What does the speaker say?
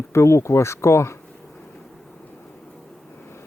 Пилок важка.